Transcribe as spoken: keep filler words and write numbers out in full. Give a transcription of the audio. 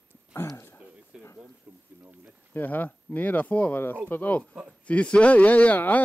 Ich hab extra den Baumstumpf genommen, ne? Ja, nee, davor war das. Pass auf. Siehst du? Ja, ja.